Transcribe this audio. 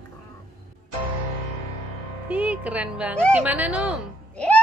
Ih, keren banget. Gimana, Num?